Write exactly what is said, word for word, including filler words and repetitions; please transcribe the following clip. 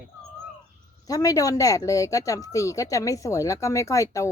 ถ้าไม่โดนแดดเลยก็จะสีก็จะไม่สวยแล้วก็ไม่ค่อยโต